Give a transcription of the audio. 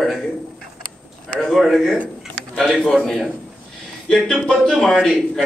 அழகு, அழகோ அழகு கலிபோர்னியா. 8-10 மாடி.